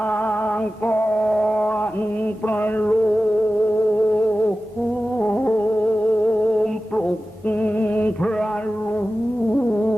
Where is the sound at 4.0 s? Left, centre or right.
Left.